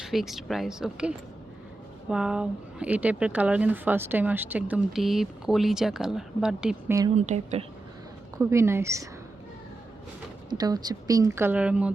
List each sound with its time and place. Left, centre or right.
0.0 s speech: centre
7.2 s a woman's voice: right
8.4 s a woman's voice: centre
10.5 s a woman's voice: centre